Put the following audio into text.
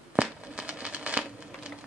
(no speech)